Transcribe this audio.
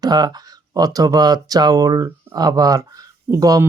অথবা চাউল, আবার গম।